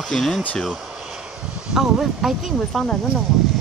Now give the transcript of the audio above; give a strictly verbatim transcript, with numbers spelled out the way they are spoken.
Walking into. Oh, we, I think we found another one.